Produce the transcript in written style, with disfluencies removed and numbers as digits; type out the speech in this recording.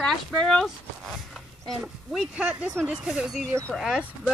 Trash barrels, and we cut this one just because it was easier for us, but.